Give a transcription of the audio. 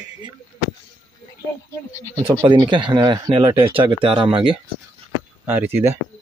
ಒಂದು ಸ್ವಲ್ಪ ದಿನಕ್ಕೆ ನೆಲ ಹೆಚ್ಚಾಗುತ್ತೆ ಆರಾಮಾಗಿ, ಆ ರೀತಿ ಇದೆ.